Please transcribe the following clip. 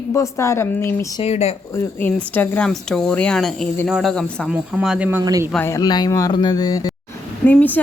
Big boss താരം നിമിഷയുടെ ഒരു Instagram സ്റ്റോറിയാണ് ഇതിനോടകം സമൂഹ മാധ്യമങ്ങളിൽ വൈറലായി മാറുന്നത്. നിമിഷ.